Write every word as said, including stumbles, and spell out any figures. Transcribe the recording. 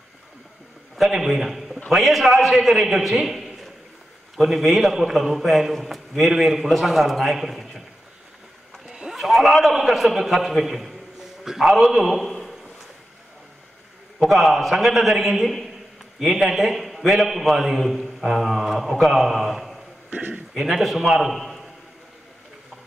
కానీ నేను పోయినా. వైఎస్ రాజశేఖర రెడ్డి వచ్చి కొన్ని వేల కోట్ల రూపాయలు వేరు వేరు కుల సంఘాల నాయకులకు ఇచ్చాడు. చాలా డబ్బు ఖర్చు ఖర్చు పెట్టిండు. ఆ రోజు ఒక సంఘటన జరిగింది. ఏంటంటే వేల ఒక ఏంటంటే సుమారు.